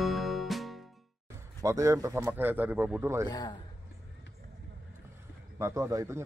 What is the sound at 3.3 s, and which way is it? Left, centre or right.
Speech, centre.